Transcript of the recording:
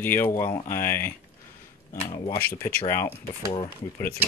Video while I wash the pitcher out before we put it through.